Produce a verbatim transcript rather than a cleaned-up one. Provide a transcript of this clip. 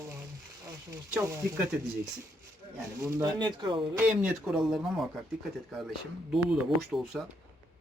Çok dikkat edeceksin. Yani bunda Emniyet kuralları. Emniyet kurallarına muhakkak dikkat et kardeşim. Dolu da boş da olsa.